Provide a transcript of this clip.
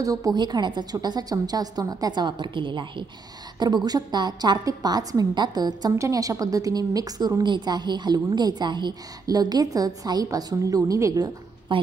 जो पोहे खाण्याचा छोटासा चमचा असतो ना, त्याचा वापर केलेला आहे. तर बघू शकता 4 ते 5 मिनिटातच चमच्याने अशा पद्धतीने मिक्स करून घ्यायचं आहे, हलवून घ्यायचं आहे. लगेचच साईपासून लोणी वेगळं व्हायला.